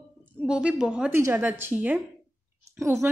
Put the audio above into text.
वो भी बहुत ही ज़्यादा अच्छी है। ओवरऑल।